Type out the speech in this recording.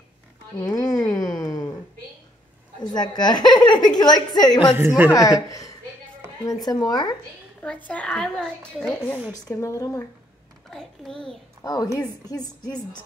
Mmm. Is that good? I think he likes it. He wants more. You want some more? What's that I want to? Right here, we'll just give him a little more. Let me. Oh, he's.